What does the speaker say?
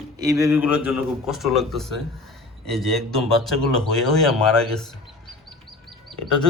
এই বেবিগুলোর জন্য খুব কষ্ট লাগতেছে। এই যে একদম বাচ্চাগুলো হয়ে হয়ে মারা গেছে। এটা।